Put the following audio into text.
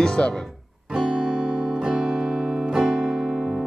D7.